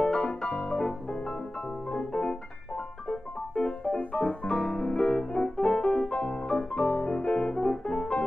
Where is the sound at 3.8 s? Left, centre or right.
Left.